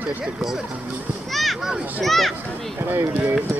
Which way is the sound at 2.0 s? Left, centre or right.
Centre.